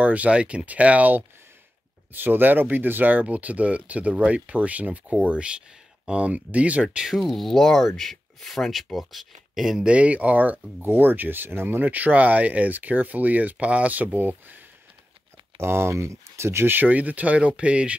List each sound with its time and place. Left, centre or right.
0.0 s speech: right
7.1 s speech: centre
9.8 s speech: right
15.6 s speech: right; by 17.9 s centre